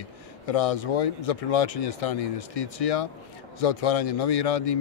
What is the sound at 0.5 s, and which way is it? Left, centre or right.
Speech, left.